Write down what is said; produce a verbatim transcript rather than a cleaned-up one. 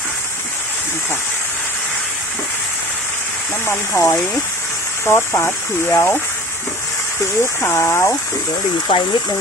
นี่ค่ะ น้ำมันหอย ซอสฝาเขียว ซีอิ๊วขาว เดี๋ยวหรี่ไฟนิดนึง